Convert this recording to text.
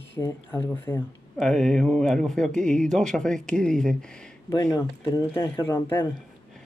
Dije algo feo. Algo feo. ¿Y dos feo? ¿Qué dice? Bueno, pero no tenés que romper.